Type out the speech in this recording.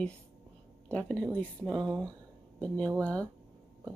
Definitely smell vanilla, but